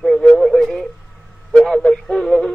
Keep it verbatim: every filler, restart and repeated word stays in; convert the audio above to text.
Iyo wixii waxaa mashquul lagu.